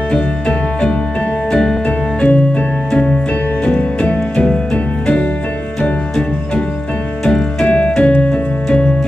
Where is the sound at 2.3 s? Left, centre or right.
Left.